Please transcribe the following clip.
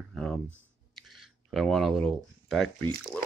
If I want a little backbeat, a little.